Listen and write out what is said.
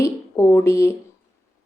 ODA.